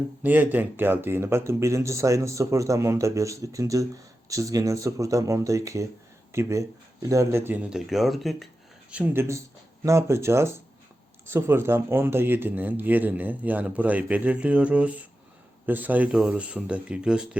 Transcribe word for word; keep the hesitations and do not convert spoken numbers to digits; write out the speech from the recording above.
Neye denk geldiğini, bakın birinci sayının sıfır tam onda bir, ikinci çizginin sıfır tam onda iki gibi ilerlediğini de gördük. Şimdi biz ne yapacağız? sıfır tam onda yedinin yerini, yani burayı belirliyoruz ve sayı doğrusundaki göster.